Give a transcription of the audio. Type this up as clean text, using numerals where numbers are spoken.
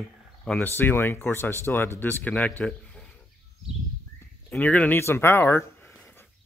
On the ceiling. Of course, I still had to disconnect it. And you're going to need some power.